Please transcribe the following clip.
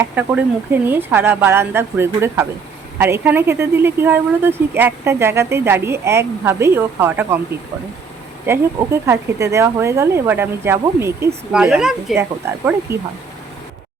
একটা করে মুখে নিয়ে সারা বারান্দা ঘুরে ঘুরে খাবে। আর এখানে খেতে দিলে কি হয় বলো তো, ঠিক একটা জায়গাতেই দাঁড়িয়ে একভাবেই ও খাওয়াটা কমপ্লিট করে। যাই হোক, ওকে খেতে দেওয়া হয়ে গেল। এবার আমি যাব মেয়েকে স্কুলে আনতে। দেখো তারপরে কি হয়।